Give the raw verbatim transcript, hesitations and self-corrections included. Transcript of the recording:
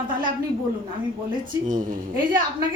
তাহলে আপনি বলুন, আমি বলেছি। হুম, হুম, হুম। এই যে আপনাকে।